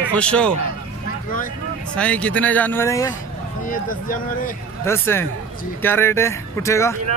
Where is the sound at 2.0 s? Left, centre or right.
Centre.